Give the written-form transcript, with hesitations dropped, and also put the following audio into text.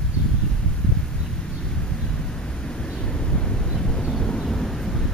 (no speech)